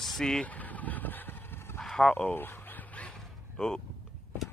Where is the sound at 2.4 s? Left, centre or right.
Left.